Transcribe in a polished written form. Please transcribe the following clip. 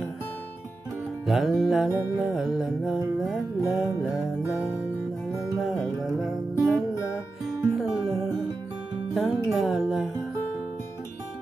La la la la la la la la la la la la la la la la la la.